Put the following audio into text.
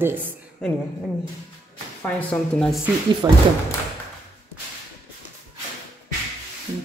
This. Anyway, let me find something and see if I can.